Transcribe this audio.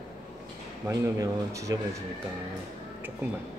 많이 넣으면 지저분해지니까 조금만.